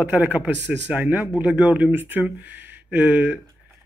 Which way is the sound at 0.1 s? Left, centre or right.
Right.